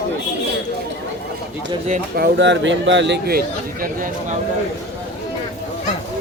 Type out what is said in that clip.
Detergent powder, Vim bar liquid, detergent powder.